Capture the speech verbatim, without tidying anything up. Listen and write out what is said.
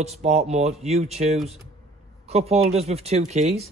Sport mode, you choose. Cup holders with two keys.